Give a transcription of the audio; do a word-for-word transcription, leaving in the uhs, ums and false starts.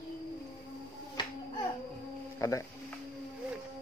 Ada.